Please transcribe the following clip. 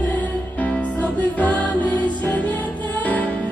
Zdobywamy ziemię tę.